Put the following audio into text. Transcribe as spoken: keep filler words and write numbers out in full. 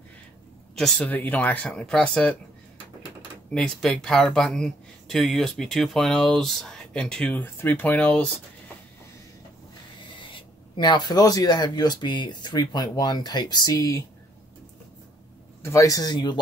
just so that you don't accidentally press it. Nice big power button, two U S B two point ohs and two three point ohs. Now, for those of you that have U S B three point one Type C devices and you would